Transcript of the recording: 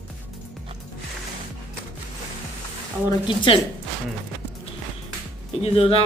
அப்புறம் கிச்சன். இதுதான்.